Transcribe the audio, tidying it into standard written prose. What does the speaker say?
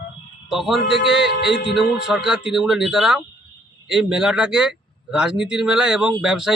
তখন থেকে এই তৃণমূল সরকার, তৃণমূলের নেতারা এই মেলাটাকে রাজনীতির মেলা এবং ব্যবসায়ী।